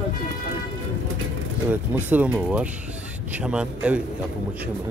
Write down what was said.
Evet, mısır unu var. Çemen, ev yapımı çemen.